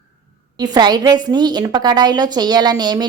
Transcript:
ఈ ఫ్రైడ్ రైస్ని ఇనుప కడాయిలో చేయాలని ఏమీ